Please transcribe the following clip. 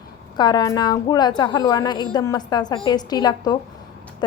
कारण गुळाचा हलवा ना एकदम मस्त असा टेस्टी लागतो. तर.